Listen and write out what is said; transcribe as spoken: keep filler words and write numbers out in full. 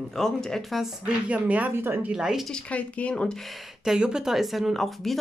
Irgendetwas will hier mehr wieder in die Leichtigkeit gehen und der Jupiter ist ja nun auch wieder